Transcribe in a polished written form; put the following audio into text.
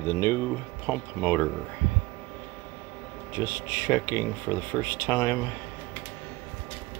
The new pump motor. Just checking for the first time.